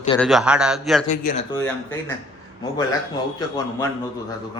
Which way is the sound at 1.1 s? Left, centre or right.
Left.